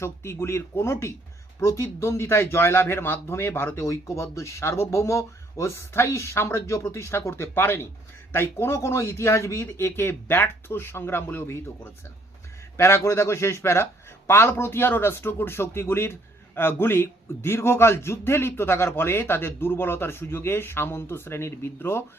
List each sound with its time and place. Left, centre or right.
0.0 s speech: left
12.7 s a man's voice: left